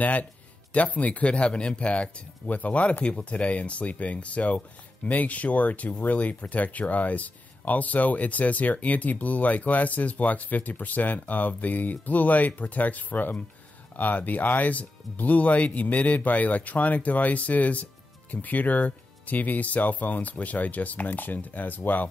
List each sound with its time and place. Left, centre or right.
0.0 s speech: left